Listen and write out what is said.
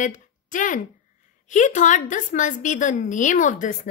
10. He thought this must be the name of this